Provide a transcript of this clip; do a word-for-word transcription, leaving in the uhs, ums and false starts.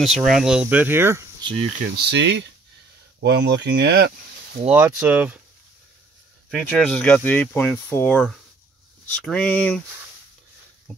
This around a little bit here so you can see what I'm looking at. Lots of features. It's got the eight point four screen. We'll